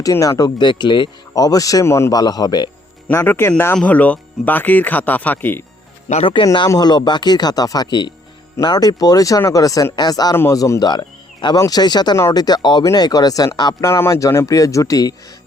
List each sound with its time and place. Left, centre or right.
0.0 s speech: left
0.6 s speech: left
1.3 s speech: left
2.1 s speech: left
3.1 s speech: left
3.8 s speech: centre
6.2 s speech: left
6.7 s speech: left
8.6 s speech: left
11.5 s speech: left
13.8 s speech: left